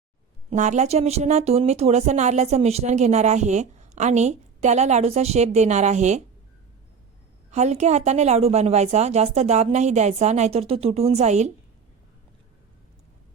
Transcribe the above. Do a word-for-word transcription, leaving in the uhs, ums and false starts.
नारळाच्या मिश्रणातून मी थोडंसं नारळाचं मिश्रण घेणार आहे आणि त्याला लाडूचा शेप देणार आहे. हलक्या हाताने लाडू बनवायचा, जास्त दाब नाही द्यायचा, नाहीतर तो तुटून जाईल.